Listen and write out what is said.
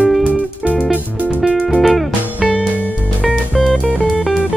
(no speech)